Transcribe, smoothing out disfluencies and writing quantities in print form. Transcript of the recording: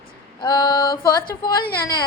First of all ഞാൻ